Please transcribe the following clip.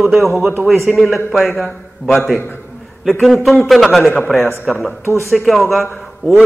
उदय होगा तो वैसे नहीं लग पाएगा, बात एक। लेकिन तुम तो लगाने का प्रयास करना, तो उससे क्या होगा, वो।